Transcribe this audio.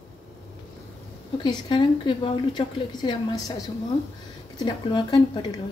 Okey, sekarang kuih bahulu coklat kita dah masak semua. Kita nak keluarkan pada loyang.